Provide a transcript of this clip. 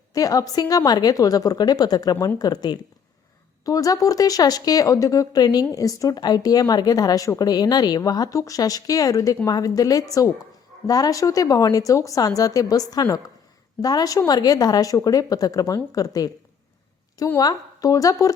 ते अपसिंगा मार्गे तुळजापूरकडे पथक्रमण करतील. तुळजापूर ते शासकीय औद्योगिक training institute ITI मार्गे धाराशिवकडे येणारी वाहतूक शासकीय आयुर्वेदिक महाविद्यालय चौक, धाराशिव ते भवानी चौक, सांजा ते बसस्थानक, धाराशिव मार्गे धाराशिवकडे पथक्रमण करतील किंवा तुळजापूर.